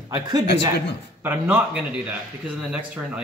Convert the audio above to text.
I could do that. That's a good move. But I'm not going to do that because in the next turn I